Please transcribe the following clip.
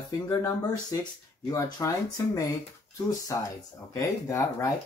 Finger number 6, you are trying to make two sides, okay? The right